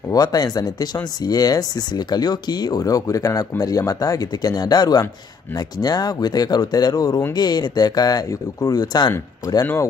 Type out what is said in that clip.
Water and Sanitation CS Sicily Kariuki, uria ukwirikana na kumereria mata giti kia Nyandarua, na kinya gwitegeka rutere ruru rungi ni teka Ukur Yatani, uria niwe.